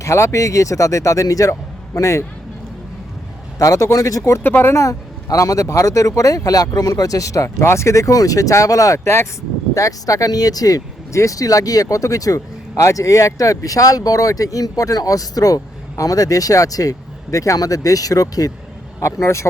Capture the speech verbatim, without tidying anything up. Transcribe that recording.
খেলা পেয়ে গিয়েছে তাদের তাদের নিজের মানে তারা তো কোনো কিছু করতে পারে না, আর আমাদের ভারতের উপরে খালি আক্রমণ করার চেষ্টা। তো আজকে দেখুন, সেই চায়ওয়ালা ট্যাক্স ট্যাক্স টাকা নিয়েছে, জিএসটি লাগিয়ে কত কিছু। আজ এই একটা বিশাল বড় একটা ইম্পর্টেন্ট অস্ত্র আমাদের দেশে আছে দেখে আমাদের দেশ সুরক্ষিত। আপনারা সব।